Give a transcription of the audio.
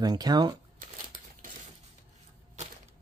And count.